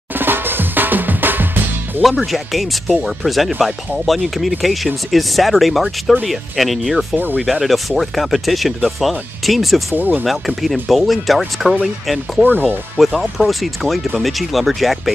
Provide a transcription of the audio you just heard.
Lumberjack Games 4, presented by Paul Bunyan Communications, is Saturday, March 30th. And in year 4, we've added a fourth competition to the fun. Teams of 4 will now compete in bowling, darts, curling, and cornhole, with all proceeds going to Bemidji Lumberjack.